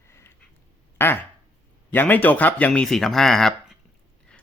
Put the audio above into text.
อ่ะ ยังไม่จบครับยังมี4/5ครับ